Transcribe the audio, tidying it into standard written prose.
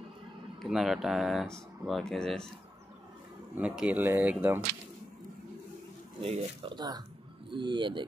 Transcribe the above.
कितना घटा है बाकी जैसे नुकीले एकदम। ये पौधा ये देख।